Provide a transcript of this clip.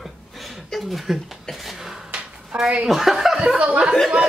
All right, this is the last one.